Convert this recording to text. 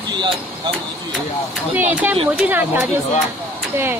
要调模具。对，在模具上调就行。对。